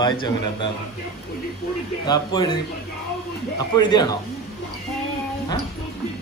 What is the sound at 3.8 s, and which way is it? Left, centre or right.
Speech, centre.